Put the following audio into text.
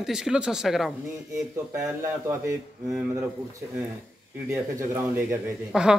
35 kilo 600 ग्राम। नहीं, एक तो पहला तो आप मतलब कुछ PDF Jagraon लेकर गए थे। हाँ।